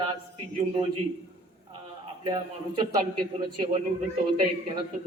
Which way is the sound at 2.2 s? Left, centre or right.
Centre.